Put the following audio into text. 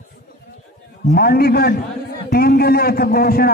मांडवीगढ़ team के लिए एक घोषणा।